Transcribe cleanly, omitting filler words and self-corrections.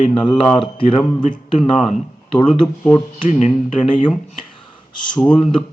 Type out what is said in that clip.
நல்லார் திறம் விட்டு நான் தொழுது போற்றி நின்றெனையும் சூழ்ந்து.